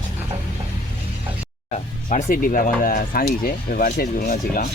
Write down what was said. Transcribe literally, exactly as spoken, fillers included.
வடை சட்டி இப்போ கொஞ்சம் சாஞ்சிக்கிச்சு. இப்போ வடை சட்டி ஒழுங்கா வச்சுக்கலாம்.